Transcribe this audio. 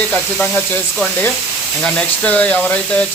ఖచ్చితంగా చేసుకోండి. ఇంకా నెక్స్ట్ ఎవరైతే